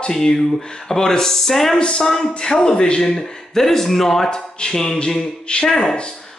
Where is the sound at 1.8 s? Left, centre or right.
Left.